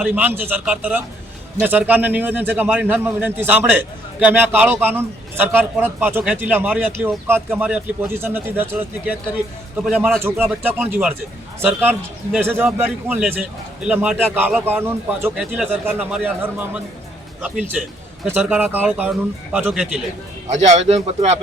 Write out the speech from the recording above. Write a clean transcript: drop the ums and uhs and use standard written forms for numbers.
અમારી માંગ છે સરકાર તરફ ને સરકારને નિવેદન છે કે અમારી નર્મ વિનંતી સાંભળે કે અમે આ કાળો કાનૂન સરકાર પરત પાછો ખેંચી લે. અમારી આટલી ઓકાત કે અમારી આટલી પોઝિશન નથી, 10 વર્ષની કેદ કરી તો પછી અમારા છોકરા બચ્ચા કોણ જીવાડશે? સરકાર લેશે જવાબદારી, કોણ લેશે? એટલે માટે આ કાળો કાનૂન પાછો ખેંચી લે સરકારને. અમારી આ નર્મ અપીલ છે કે સરકાર આ કાળો કાનૂન પાછો ખેંચી લે. આજે આવેદનપત્ર આપે.